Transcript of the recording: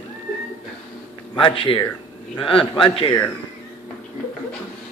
My chair. No, it's my chair.